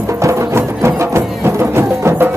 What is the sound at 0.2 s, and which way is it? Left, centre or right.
Music, right.